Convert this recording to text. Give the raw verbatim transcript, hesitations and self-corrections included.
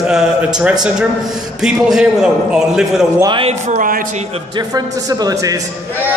Uh, Tourette syndrome. People here with a, or live with a wide variety of different disabilities.